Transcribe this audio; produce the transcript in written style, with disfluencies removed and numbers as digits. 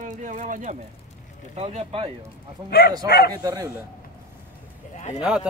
El día voy a bañarme. Está el día payo. Hace un día de sol aquí terrible. Y nada.